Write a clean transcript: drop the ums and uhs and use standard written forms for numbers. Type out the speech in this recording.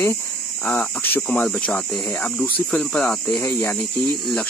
अक्षय कुमार बचाते हैं। अब दूसरी फिल्म पर आते हैं, यानी कि।